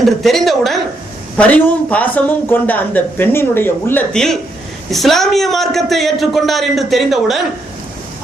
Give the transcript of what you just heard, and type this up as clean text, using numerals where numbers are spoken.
என்று தெரிந்தவுடன் பரிவும் பாசமும் கொண்ட அந்த பெண்ணினுடைய உள்ளத்தில் இஸ்லாமிய மார்க்கத்தை ஏற்றுக்கொண்டார் என்று தெரிந்தவுடன்.